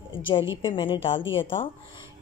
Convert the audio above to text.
Jelly पे मैंने डाल दिया था।